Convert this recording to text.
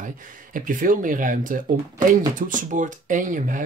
Heb je veel meer ruimte om en je toetsenbord en je muis.